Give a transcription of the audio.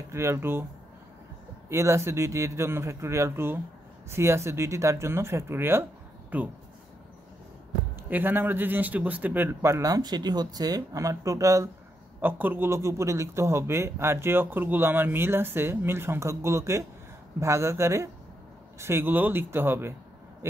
Factorial 2, এল আছে দুইটি, এর জন্য ফ্যাক্টোরিয়াল 2, সি আছে দুইটি, তার জন্য ফ্যাক্টোরিয়াল 2। এখানে আমরা যে জিনিসটি বুঝতে পারলাম সেটি হচ্ছে আমার টোটাল অক্ষরগুলোকে উপরে লিখতে হবে, আর যে অক্ষরগুলো আমার মিল আছে, মিল সংখ্যাগুলোকে ভাগ আকারে সেইগুলোও লিখতে হবে।